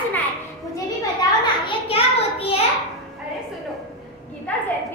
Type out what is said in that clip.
सुना है, मुझे भी बताओ ना, ये क्या होती है? अरे सुनो, गीता जयंती।